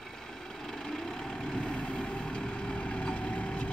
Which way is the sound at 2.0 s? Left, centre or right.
Left.